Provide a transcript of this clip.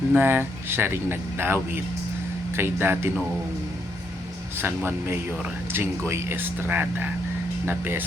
Na siya ring nagdawit kay dati noong San Juan Mayor Jinggoy Estrada na best.